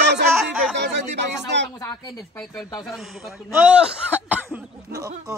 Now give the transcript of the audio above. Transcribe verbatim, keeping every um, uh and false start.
thousand di, five thousand di, pang snack. Mo sa akin, despite twelve thousand ang sukat ko na. Oh! No ko.